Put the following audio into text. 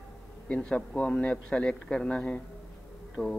इन सबको हमने अब सेलेक्ट करना है। तो।